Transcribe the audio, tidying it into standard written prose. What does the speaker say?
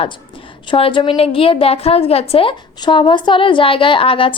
সরেজমিনে গিয়ে দেখা গেছে, সভাস্থলের জায়গায় আগাছা।